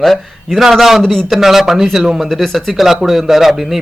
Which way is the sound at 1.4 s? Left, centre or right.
Centre.